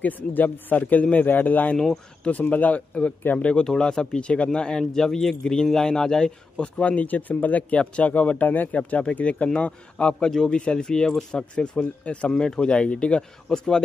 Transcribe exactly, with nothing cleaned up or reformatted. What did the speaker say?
जब सर्कल में red line हो तो सिंपल सा कैमरे को थोड़ा सा पीछे करना एंड जब ये ग्रीन लाइन आ जाए उसके बाद नीचे सिंपल सा कैप्चा का बटन है, कैप्चा पे क्लिक करना, आपका जो भी सेल्फी है वो सक्सेसफुल सबमिट हो जाएगी, ठीक है। उसके बाद।